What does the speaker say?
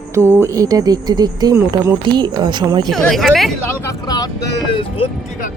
তো এটা দেখতে দেখতেই মোটামুটি সময় কেটে গেল। এখানে লাল কাঁকড়া ভর্তি।